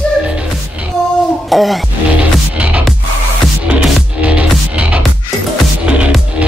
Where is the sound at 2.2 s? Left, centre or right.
Right.